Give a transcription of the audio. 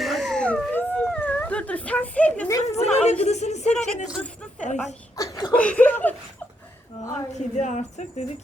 Dur dur, sen seviyorsun. Sen öyle gıdısını sev. Sen öyle gıdısını sev. Ay. Aa, kedi artık dedi.